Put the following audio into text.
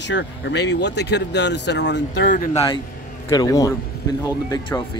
Or maybe what they could have done instead of running third tonight, could have won. Would have been holding the big trophy.